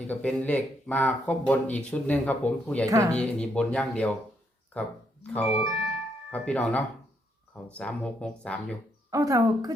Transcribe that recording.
นี่ก็เป็นเลขมาครบบนอีกชุดหนึ่งครับผมผู้ใหญ่ใจดีอันนี้บนอย่างเดียวครับเขาครับพี่น้องเนาะเขา3663อยู่ เอาเท่าคือ